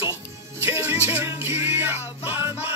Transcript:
走，轻轻骑呀，慢慢。